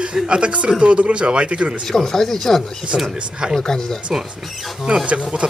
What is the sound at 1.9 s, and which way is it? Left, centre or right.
Speech, centre.